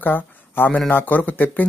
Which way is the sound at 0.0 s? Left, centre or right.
Left.